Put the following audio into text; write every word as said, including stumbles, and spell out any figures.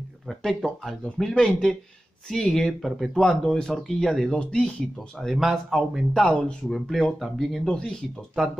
Respecto al dos mil veinte, sigue perpetuando esa horquilla de dos dígitos. Además, ha aumentado el subempleo también en dos dígitos, tanto